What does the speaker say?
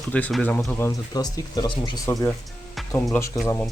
Tutaj sobie zamontowałem ten plastik, teraz muszę sobie tą blaszkę zamontować.